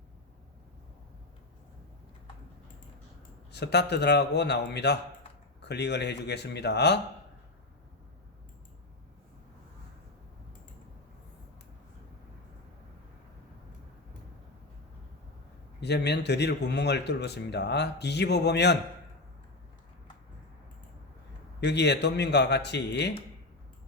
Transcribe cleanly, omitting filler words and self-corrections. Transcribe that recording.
스타트라고 나옵니다. 클릭을 해주겠습니다. 이제 면 드릴 구멍을 뚫었습니다. 뒤집어 보면 여기에 도면과 같이.